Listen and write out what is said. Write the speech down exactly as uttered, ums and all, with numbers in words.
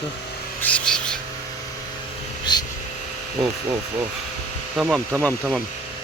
Pis, pis, pis. Pis. Of of of. Tamam tamam tamam.